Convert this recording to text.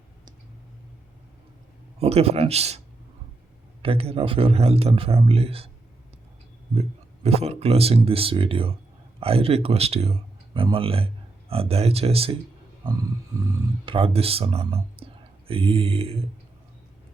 Okay friends, take care of your health and families. Before closing this video, I request you, మిమ్మల్ని దయచేసి ప్రార్థిస్తున్నాను. ఈ